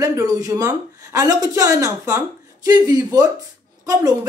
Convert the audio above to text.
De logement, alors que tu as un enfant, tu vivotes comme le.